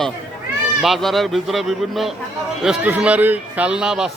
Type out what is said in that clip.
বাজারের ভিতরে বিভিন্ন স্টেশনারি খেলনা।